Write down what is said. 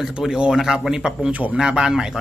สตูดิโอนะครับ วันนี้ปรับปรุงโฉมหน้าบ้านใหม่ตอน